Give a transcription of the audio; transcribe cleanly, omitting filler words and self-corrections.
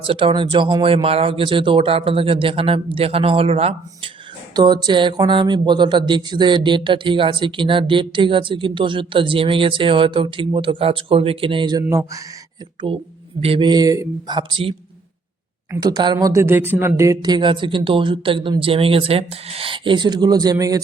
বাচ্চাটা অনেক জখম হয়ে মারাও গেছে, তো ওটা আপনাদেরকে দেখানো দেখানো হলো না। তো হচ্ছে এখন আমি বোতলটা দেখছি যে ডেটটা ঠিক আছে কিনা। ডেট ঠিক আছে, কিন্তু ওষুধটা জমে গেছে, হয়তো ঠিক মতো কাজ করবে কিনা এই জন্য একটু ভেবে ভাবছি। তো তার মধ্যে দেখছি না ডেট ঠিক আছে, কিন্তু ওষুধটা একদম জমে গেছে, অ্যাসিডগুলো জমে গেছে।